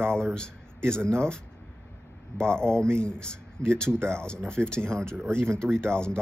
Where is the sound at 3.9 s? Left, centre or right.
Right.